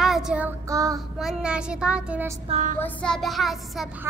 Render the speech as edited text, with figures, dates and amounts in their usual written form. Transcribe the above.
غرقا. والناشطات نشطا. والسابحات سبحا.